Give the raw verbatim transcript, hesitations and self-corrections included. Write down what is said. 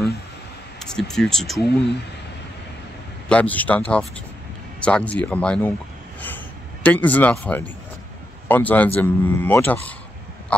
Es gibt viel zu tun. Bleiben Sie standhaft. Sagen Sie Ihre Meinung. Denken Sie nach vor allen Dingen. Und seien Sie Montag.